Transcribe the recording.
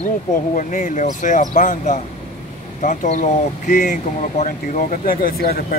Grupos juveniles, o sea, bandas, tanto los King como los 42, ¿qué tienen que decir al respecto?